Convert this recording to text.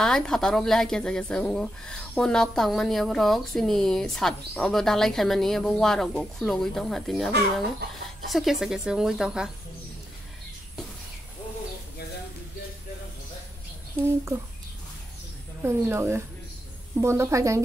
Ai phataro belai kesa kesa wngo. O nok tangmani aborok chini sat obo dalai khaimani abo wa rok bo khulogwi tongkha tini aboni bagwi kisa kesa kesa wngwi tongkha. Eko ani loge bondo phaikha.